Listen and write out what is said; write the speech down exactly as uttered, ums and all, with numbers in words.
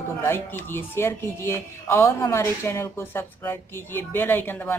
तो लाइक कीजिए, शेयर कीजिए और हमारे चैनल को सब्सक्राइब कीजिए, बेल आइकन दबाना।